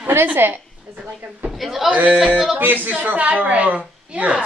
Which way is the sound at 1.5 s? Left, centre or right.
Centre.